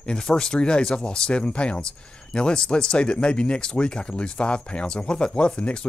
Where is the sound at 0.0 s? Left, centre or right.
Centre.